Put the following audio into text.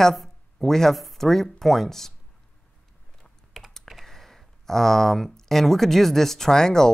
We have 3 points. And we could use this triangle.